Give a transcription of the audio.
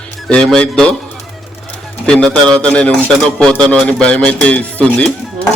ఏమైద్దో తిన్న తర్వాత నేను ఉంటానో పోతానో అని భయం అయితే ఇస్తుంది.